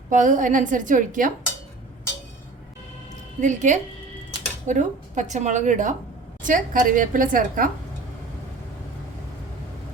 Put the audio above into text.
അപ്പോൾ അത് അതിനനുസരിച്ച് ഒഴിക്കാം. ഇതിലേക്ക് ഒരു പച്ചമുളക് ഇടാം. കുറച്ച് കറിവേപ്പില ചേർക്കാം.